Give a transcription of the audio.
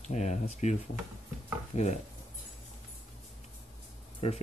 Yeah, that's beautiful. Look at that. Perfect.